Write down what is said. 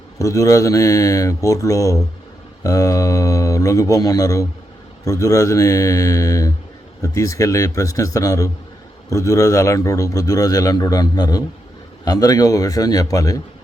పృథ్వీరాజుని కోర్టులో లొంగిపోమన్నారు, పృథ్వీరాజుని తీసుకెళ్ళి ప్రశ్నిస్తున్నారు, పృథ్వీరాజు అలాంటోడు, పృథ్వీరాజు ఎలాంటోడు అంటున్నారు. అందరికీ ఒక విషయం చెప్పాలి.